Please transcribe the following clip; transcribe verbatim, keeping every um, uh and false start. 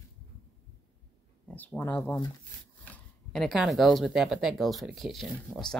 That's one of them. And it kinda goes with that, but that goes for the kitchen or something.